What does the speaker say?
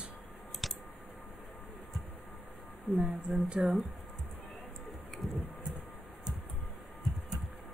Magenta.